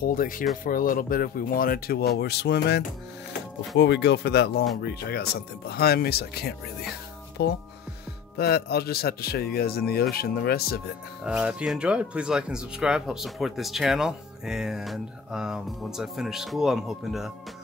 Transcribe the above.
Hold it here for a little bit if we wanted to while we're swimming. Before we go for that long reach, I got something behind me so I can't really pull. But I'll just have to show you guys in the ocean the rest of it. If you enjoyed, please like and subscribe, help support this channel. And once I finish school, I'm hoping to